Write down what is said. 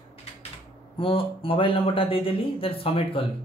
ମୁଁ ମୋବାଇଲ ନମ୍ବରଟା ଦେଇଦେଲି, ଦେନ୍ ସବମିଟ୍ କଲି।